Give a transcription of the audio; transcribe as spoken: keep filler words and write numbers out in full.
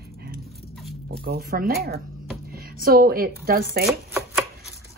And we'll go from there. So it does say